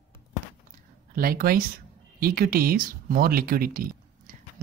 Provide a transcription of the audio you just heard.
Likewise, equity is more liquidity.